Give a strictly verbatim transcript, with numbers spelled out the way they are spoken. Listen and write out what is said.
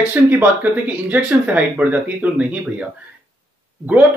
Injection की बात करते हैं कि इंजेक्शन से हाइट बढ़ जाती है, तो नहीं भैया, ग्रोथ।